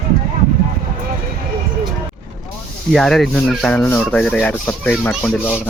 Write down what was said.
ಯಾರ್ಯಾರು ಇನ್ನೂ ನನ್ನ ಚಾನಲ್ನ ನೋಡ್ತಾ ಇದ್ದಾರೆ, ಯಾರು ಸಬ್ಸ್ಕ್ರೈಬ್ ಮಾಡ್ಕೊಂಡಿಲ್ಲ ಅವ್ರನ್ನ.